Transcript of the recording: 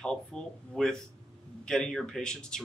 Helpful with getting your patients to